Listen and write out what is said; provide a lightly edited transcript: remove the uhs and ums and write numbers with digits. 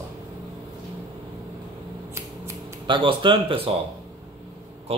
Tá gostando, pessoal?